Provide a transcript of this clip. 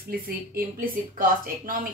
Explicit, implicit cost, economic.